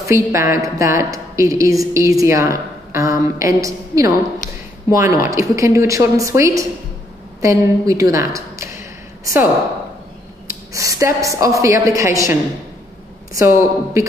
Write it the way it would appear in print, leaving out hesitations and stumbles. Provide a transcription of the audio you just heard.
Feedback that it is easier, and you know, why not? If we can do it short and sweet, then we do that. So, steps of the application. So,